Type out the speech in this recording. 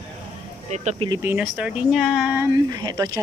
Ito, Filipino store din yan. Ito,